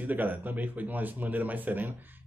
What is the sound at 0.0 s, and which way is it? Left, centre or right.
Speech, right.